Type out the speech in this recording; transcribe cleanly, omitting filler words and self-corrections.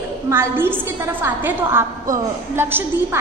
मालदीव्स की तरफ आते हैं तो आप लक्षद्वीप।